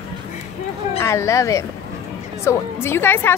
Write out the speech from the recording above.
I love it. So, do you guys have